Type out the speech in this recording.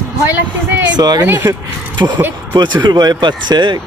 ভয় লাগতেছে। সোহা কিন্তু প্রচুর ভয় পাচ্ছে।